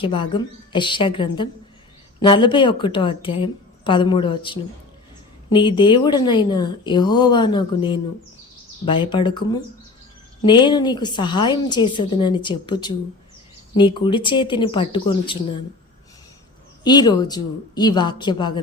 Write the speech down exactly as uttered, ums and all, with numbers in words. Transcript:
భాగం యెషయా గ్రంథం నలభై ఒకటో అధ్యాయం పదమూడో వచనం. నీ దేవుడనైన యెహోవానగు నేను, భయపడకుము, నేను నీకు సహాయం చేసేదనని చెప్పుచు నీ కుడి చేతిని పట్టుకొనుచున్నాను. ఈరోజు ఈ వాక్య భాగం.